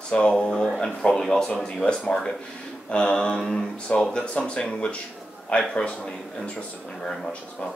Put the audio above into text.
So, and probably also in the US market. So that's something which I personally interested in very much as well.